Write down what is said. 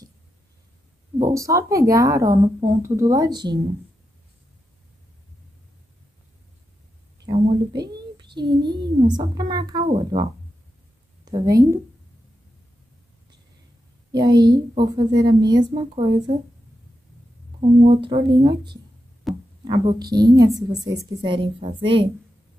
Vou só pegar, ó, no ponto do ladinho. Que é um olho bem pequenininho, é só pra marcar o olho, ó. Tá vendo? E aí, vou fazer a mesma coisa com o outro olhinho aqui. A boquinha, se vocês quiserem fazer,